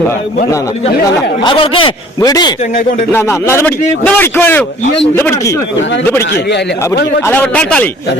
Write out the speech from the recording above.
ആ കൊടുക്കേ വീടി. ഇത് പിടിക്കോ, ഇത് പിടിക്ക്, ഇത് പിടിക്ക്, അല്ല വിട്ടാളി.